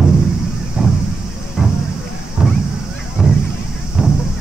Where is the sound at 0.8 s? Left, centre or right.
Right.